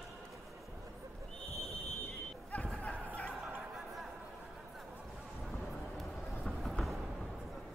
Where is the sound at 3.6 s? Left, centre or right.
Centre.